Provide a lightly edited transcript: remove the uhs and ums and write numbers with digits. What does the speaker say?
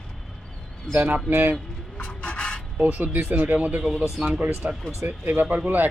দেন আপনি ওষুধ দিচ্ছেন, ওইটার মধ্যে কবুতর স্নান করে স্টার্ট করছে, এই ব্যাপারগুলো।